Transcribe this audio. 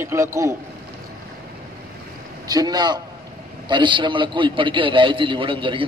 చిన్న పరిశ్రమలకు ఇప్పటికే రాయితీలు ఇవ్వడం జరిగింది.